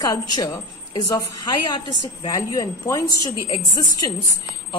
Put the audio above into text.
Sculpture is of high artistic value and points to the existence of